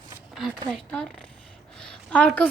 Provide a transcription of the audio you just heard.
Arkadaşlar. Arka.